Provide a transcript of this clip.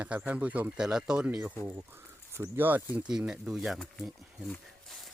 นะครับท่านผู้ชมแต่ละต้นนี่โอ้โหสุดยอดจริงๆเนี่ยดูอย่างนี้เห็น